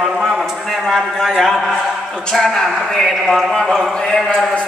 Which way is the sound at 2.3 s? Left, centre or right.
Centre.